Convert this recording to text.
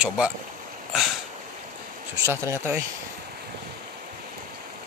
Coba. Susah ternyata.